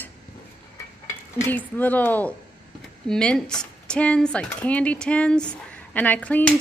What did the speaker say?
These little mint tins, like candy tins, and I cleaned